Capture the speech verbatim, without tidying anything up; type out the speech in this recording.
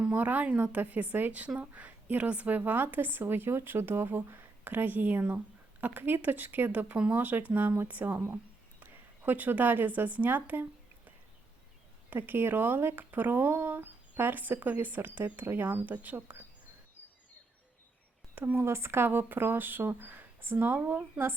Морально та фізично і розвивати свою чудову країну. А квіточки допоможуть нам у цьому. Хочу далі зазняти такий ролик про персикові сорти трояндочок. Тому ласкаво прошу знову на